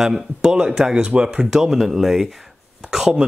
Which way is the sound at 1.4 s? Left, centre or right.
Centre.